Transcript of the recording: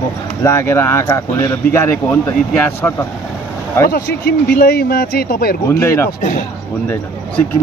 लागेर आँखा खोलेर बिगारेको हो नि त, इतिहास छ त। अच्छा, सिक्किम विलयमा चाहिँ तपाईँहरूको हुँदैन, हुँदैन। सिक्किम।